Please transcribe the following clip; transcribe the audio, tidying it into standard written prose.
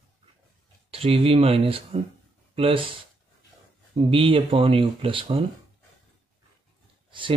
3v minus 1 plus b upon u plus 1.